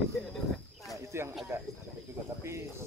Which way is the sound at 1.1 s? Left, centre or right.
Right.